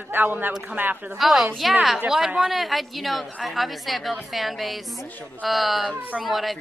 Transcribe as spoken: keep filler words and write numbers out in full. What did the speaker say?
Album that would come after The Voice. Oh yeah, well I'd want to, I you know, I, obviously I built a fan base uh, from what I've.